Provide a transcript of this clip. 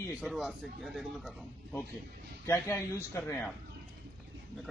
शुरुआत से किया, रेगुलर कर रहा हूँ। ओके, क्या क्या यूज कर रहे हैं आप? मैं।